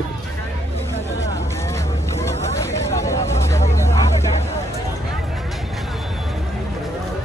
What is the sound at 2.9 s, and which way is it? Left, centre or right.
Vehicle, centre.